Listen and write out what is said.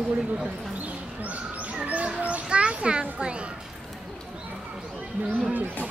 これもお母さんこれ。